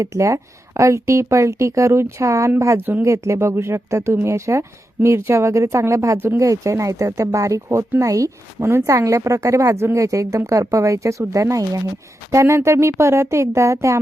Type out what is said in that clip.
घेतल्या, अलटी पलटी करून छान भाजून घेतले. बघू शकता तुम्ही, अशा मिरच्या वगैरे चांगल्या भाजून घ्यायच्या, नाहीतर त्या बारीक होत नाही, म्हणून चांगल्या प्रकारे भाजून घ्यायच्या, एकदम करपवायच्या सुद्धा नाही आहे. त्यानंतर मी परत एकदा त्या.